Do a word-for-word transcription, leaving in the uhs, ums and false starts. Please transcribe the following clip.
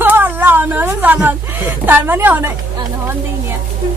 আল্লাহ অনর জানান তার মানে অনেক হন দিই।